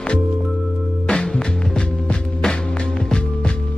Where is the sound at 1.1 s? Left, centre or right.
Centre.